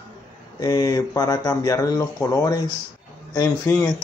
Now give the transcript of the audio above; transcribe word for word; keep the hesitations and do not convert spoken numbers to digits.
eh, para cambiarle los colores. En fin,